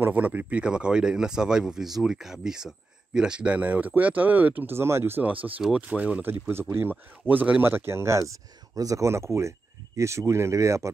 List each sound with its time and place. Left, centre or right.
0.0 s speech: right
4.7 s speech: right
5.2 s speech: right
7.6 s speech: right